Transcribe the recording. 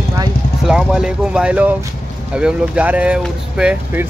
भाई। अस्सलाम वालेकुम भाई लोग, अभी हम लोग जा रहे हैं उर्स पे फिर।